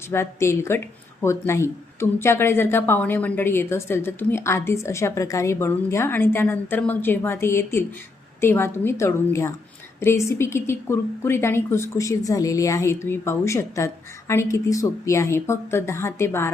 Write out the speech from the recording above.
अजिबात तेलकट होत नाही. तुमच्याकडे जर का पाहुणे मंडळी येत असेल तर तुम्ही आधीच अशा प्रकारे बनवून घ्या आणि त्यानंतर मग जेव्हा ते येतील तेव्हा तुम्ही तळून घ्या. रेसिपी किती कुरकुरीत आणि खुसखुशीत झालेली आहे तुम्ही पाहू शकतात आणि किती सोपी आहे. फक्त 10 ते 12.